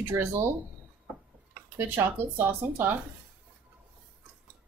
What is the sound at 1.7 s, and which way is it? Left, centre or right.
Speech, right.